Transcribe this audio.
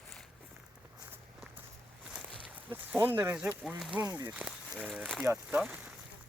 Ve son derece uygun bir fiyatta.